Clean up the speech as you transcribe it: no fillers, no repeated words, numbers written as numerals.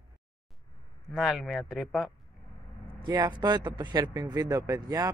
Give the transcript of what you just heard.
Να άλλη μια τρύπα. Και αυτό ήταν το herping βίντεο, παιδιά.